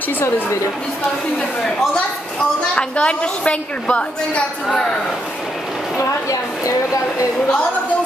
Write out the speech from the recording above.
She saw this video. I'm going to spank your butt. Ruben got to wear. Yeah, Ariel got, Ruben All of those.